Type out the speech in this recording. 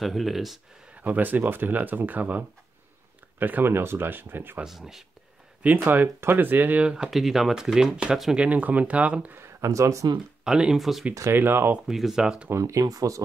Der Hülle ist. Aber besser lieber auf der Hülle als auf dem Cover. Vielleicht kann man ja auch so leicht entfernen, ich weiß es nicht. Auf jeden Fall, tolle Serie. Habt ihr die damals gesehen? Schreibt es mir gerne in den Kommentaren. Ansonsten alle Infos wie Trailer auch, wie gesagt, und Infos.